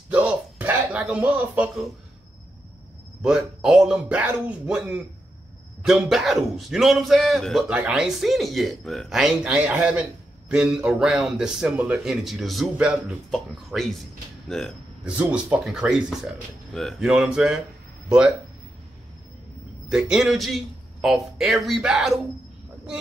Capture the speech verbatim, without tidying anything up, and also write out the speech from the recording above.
Stuff packed like a motherfucker. But all them battles wasn't them battles. You know what I'm saying? Yeah. But like I ain't seen it yet. Yeah. I ain't I, ain't, I haven't been around the similar energy. The zoo battle was fucking crazy. Yeah. The zoo was fucking crazy Saturday. Yeah. You know what I'm saying? But the energy of every battle, we